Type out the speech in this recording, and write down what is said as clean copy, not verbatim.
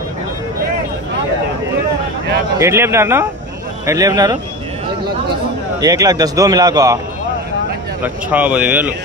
ఎట్లా చెప్పినారు? ఎట్లా చెప్పినారు? 1,10,000 దో మిలాకో 1,10,000.